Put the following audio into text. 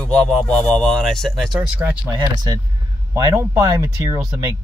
Blah, blah, blah, blah, blah. And I said, and I started scratching my head. I said, well, I don't buy materials to make